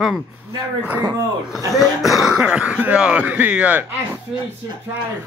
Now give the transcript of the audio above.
Never came out. No, you got. Actually, surprised.